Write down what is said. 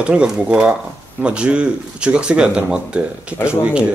とにかく僕は、まあ、中学生ぐらいだったのもあって、結構衝撃で。